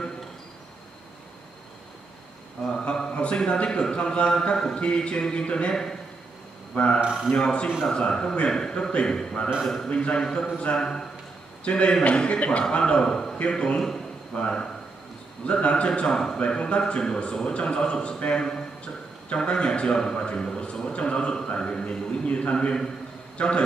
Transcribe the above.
Học sinh đã tích cực tham gia các cuộc thi trên Internet và nhiều học sinh đạt giải cấp huyện, cấp tỉnh và đã được vinh danh cấp quốc gia. Trên đây là những kết quả ban đầu khiêm tốn và rất đáng trân trọng về công tác chuyển đổi số trong giáo dục STEM trong các nhà trường và chuyển đổi số trong giáo dục tại huyện miền núi như Than Uyên. Trong thời